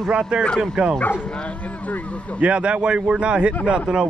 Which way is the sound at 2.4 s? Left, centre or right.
Right.